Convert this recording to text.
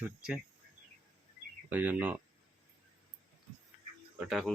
হচ্ছে, ওই জন্য ওটা এখন।